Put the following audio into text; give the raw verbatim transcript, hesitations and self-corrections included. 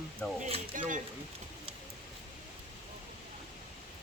โดย โดย.